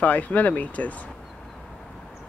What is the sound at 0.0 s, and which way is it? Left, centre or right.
Speech, left.